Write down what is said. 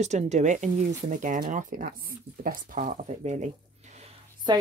Just undo it and use them again, and I think that's the best part of it really. So